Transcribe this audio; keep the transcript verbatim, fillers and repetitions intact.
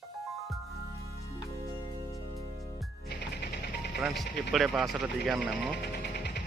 Friends, ఇప్పుడే బాసర దిగాం మేము.